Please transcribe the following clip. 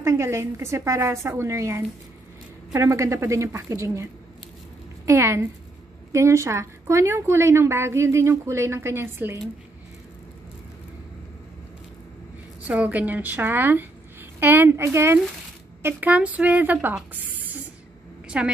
Tanggalin kasi para sa owner yan. Para maganda pa din yung packaging niya. Ayan. Ganyan siya. Kung ano yung kulay ng bag, yun din yung kulay ng kanyang sling. So, ganyan siya. And again, it comes with a box. Kasama